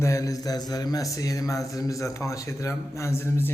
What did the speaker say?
Dəyərli izləyicilərim, mən sizə yeni mənzilimizlə tanış edirəm. Mənzilimiz.